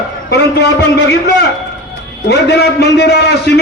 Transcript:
परंतु आपण बघितलं, वैद्यनाथ मंदिराला.